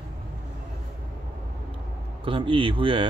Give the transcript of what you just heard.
그 다음 이 이후에